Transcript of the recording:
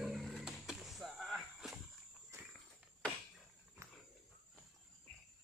Susah.